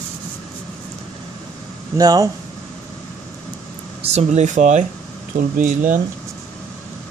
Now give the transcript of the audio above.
Now simplify, it will be ln.